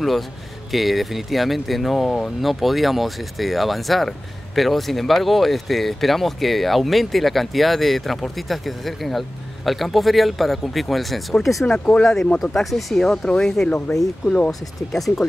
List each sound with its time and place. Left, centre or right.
0.7 s speech: centre; by 14.5 s left
14.5 s speech: centre